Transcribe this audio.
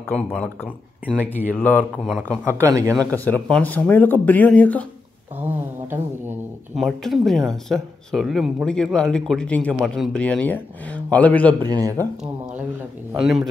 வணக்கம் வணக்கம். இன்றைக்கி எல்லாருக்கும் வணக்கம். அக்கா, இன்றைக்கி என்னக்கா சிறப்பான சமையலுக்கா? பிரியாணி அக்கா? ஆமாம், mutton biryani. Mutton biryani sir சொல்லி முடிக்கிறதுக்குள்ள அள்ளி கொட்டிட்டீங்க மட்டன் பிரியாணியை. அளவில்லா பிரியாணி அக்கா? ஆமாம், அளவில்லா பிரியாணி. அன்லிமிட்டட்.